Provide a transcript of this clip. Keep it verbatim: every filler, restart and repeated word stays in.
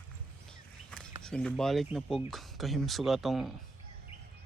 So nibalik na pog kahimsog atong.